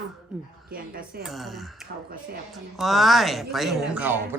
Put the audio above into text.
แกงกระแซบนะเขากระแซบนะ โอ้ยไปหุงข้าว